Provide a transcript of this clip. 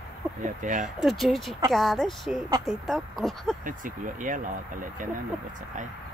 Yog tias tus tswv tsis kam tab sis tiv tauj kuv. Leej txiv kuv yuav iab los kav liam cia na nws ua txiv qaib.